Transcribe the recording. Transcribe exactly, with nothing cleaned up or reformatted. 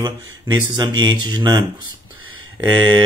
Nesses ambientes dinâmicos. É,